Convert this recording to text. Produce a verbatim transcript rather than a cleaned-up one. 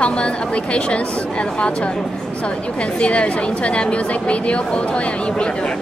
Common applications at the bottom. So you can see there is an internet, music, video, photo, and e-reader.